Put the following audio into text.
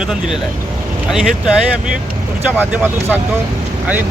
निवेदन दिलेलं आहे आणि हे आहे आम्ही तुमच्या माध्यमातून सांगतो आणि.